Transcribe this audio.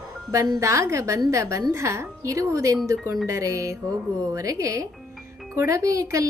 ಬಂದಾಗ ಬಂದ ಬಂಧ ಇರುವುದೆಂದುಕೊಂಡರೆ ಹೋಗುವವರೆಗೆ ಕೊಡಬೇಕಲ್ಲ.